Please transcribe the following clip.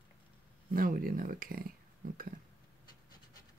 No, we didn't have a K. Okay.